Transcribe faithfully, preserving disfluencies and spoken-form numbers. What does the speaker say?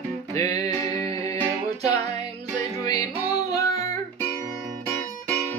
There were times I dream of her.